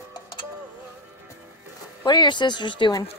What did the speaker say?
What are your sisters doing?